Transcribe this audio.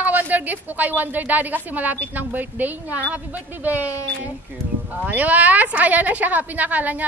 Wonder gift ko kay Wonder Daddy kasi malapit ng birthday niya. Happy birthday, be! Thank you. Oh, di ba? Saya na siya. Happy na akala niya.